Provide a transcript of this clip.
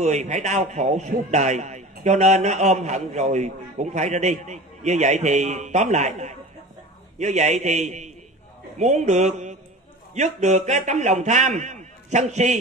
Người phải đau khổ suốt đời, cho nên nó ôm hận rồi cũng phải ra đi. Như vậy thì tóm lại, như vậy thì muốn được dứt được cái tấm lòng tham sân si.